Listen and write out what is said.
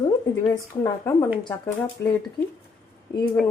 ఇది వేసుకున్నాక మనం చక్కగా ప్లేట్కి ఈవెన్.